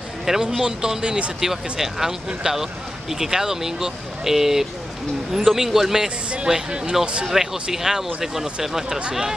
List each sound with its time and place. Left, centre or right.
0.5 s speech: right
1.4 s speech: centre
6.5 s speech: right
7.0 s speech: centre